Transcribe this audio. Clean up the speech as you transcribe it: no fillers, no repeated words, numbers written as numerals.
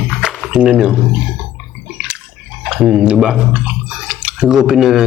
Tingnan nyo. Diba? Higupin na.